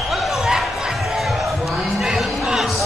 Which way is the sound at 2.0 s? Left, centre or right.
Centre.